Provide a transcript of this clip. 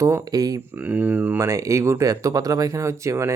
তো এই মানে এই গরুটা এত পাতলা পায়খানা হচ্ছে, মানে।